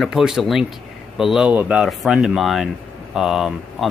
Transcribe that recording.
I'm going to post a link below about a friend of mine on